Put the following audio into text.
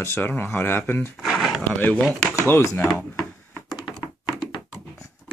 So I don't know how it happened. It won't close now.